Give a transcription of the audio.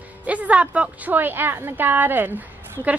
This is our bok choy out in the garden. We've got a